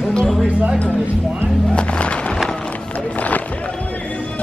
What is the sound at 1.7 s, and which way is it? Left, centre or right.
Music, left.